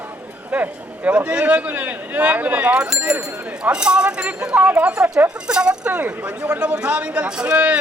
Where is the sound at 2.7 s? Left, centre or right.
Centre.